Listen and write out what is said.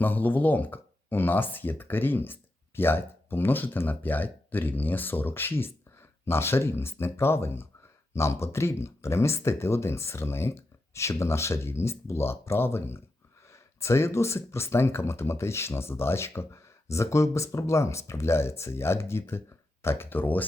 Головоломка. У нас є така рівність. 5 помножити на 5 дорівнює 46. Наша рівність неправильна. Нам потрібно перемістити один сірник, щоб наша рівність була правильною. Це є досить простенька математична задачка, з якою без проблем справляються як діти, так і дорослі.